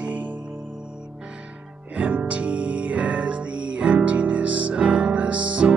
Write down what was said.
Empty as the emptiness of the soul.